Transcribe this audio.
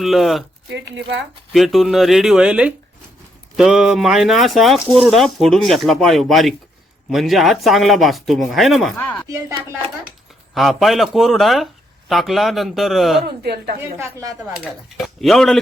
पेटली बा. पेटून रेडी व्हायले. तर मायना असा कोरडा फोडून घेतला पायो बारीक, म्हणजे हा चांगला भासतो मग, आहे ना मा? हा, तेल टाकलं आता. हा, पहिला कोरडा टाकला, नंतर वरून तेल टाकलं. तेल टाकलं आता बाजाला. एवढा.